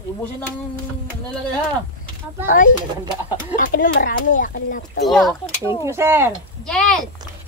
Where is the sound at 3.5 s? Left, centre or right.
Left.